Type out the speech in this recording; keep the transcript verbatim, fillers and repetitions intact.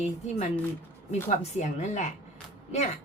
ที่มันมีความเสี่ยงนั่นแหละ เนี่ย